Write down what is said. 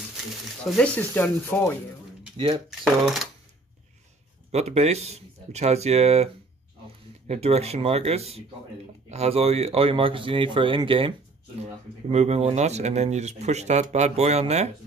So this is done for you. Yep, so got the base, which has your direction markers. It has all your markers you need for in-game, movement and whatnot, and then you just push that bad boy on there.